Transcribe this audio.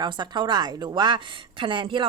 เราสักเท่าไหร่ หรือว่าคะแนนที่เรา